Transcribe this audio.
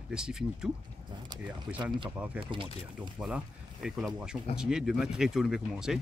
Les li fini tou. E apre sa, nou kapav fer komanter. Donk, vwala. E kolaborasion kontigne. Demin, tre to, nou pe koumanse.